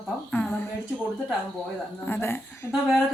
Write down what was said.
അപ്പം അത് മേടിച്ച് കൊടുത്തിട്ടാണ് പോയത്. അന്ന് എന്താ വേറെ.